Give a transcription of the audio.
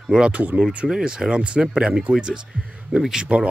նորաթուխ նորությունները ես հրամցնեմ պրյամիկոյ ձեզ։ Դե մի քիչ բարո։